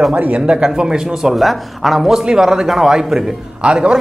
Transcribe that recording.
மாதிரி எந்த கன்ஃபர்மேஷனும் சொல்ல, ஆனால் மோஸ்ட்லி வர்றதுக்கான வாய்ப்பு இருக்கு. அதுக்கப்புறம்.